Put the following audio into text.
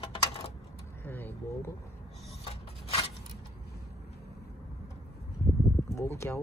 2 4 4 chấu.